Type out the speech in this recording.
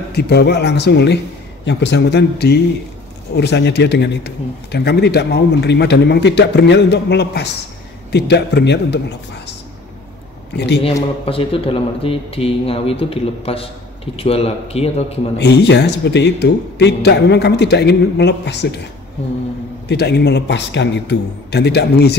Dibawa langsung oleh yang bersangkutan di urusannya dia dengan itu. Dan kami tidak mau menerima dan memang tidak berniat untuk melepas. Tidak berniat untuk melepas. Jadi maksudnya melepas itu dalam arti di Ngawi itu dilepas, dijual lagi atau gimana? Iya, seperti itu. Tidak, memang kami tidak ingin melepas sudah. Tidak ingin melepaskan itu dan tidak mengizinkan.